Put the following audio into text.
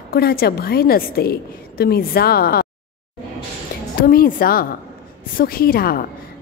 कुणाचं भय नसते. तुम्ही जा, तुम्ही जा, सुखी राहा.